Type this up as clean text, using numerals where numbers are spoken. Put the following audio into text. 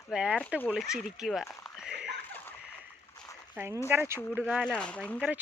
വേർത്ത് കുളിച്ചിരിക്കുക. ഭയങ്കര ചൂടുകാലമാണ്, ഭയങ്കര.